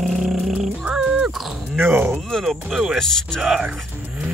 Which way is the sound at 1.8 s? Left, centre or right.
Right.